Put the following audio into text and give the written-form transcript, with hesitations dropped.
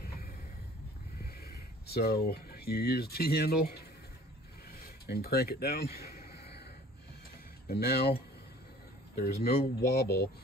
So you use a T-handle and crank it down, and now there is no wobble.